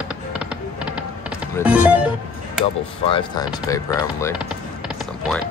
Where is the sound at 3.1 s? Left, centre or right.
Centre.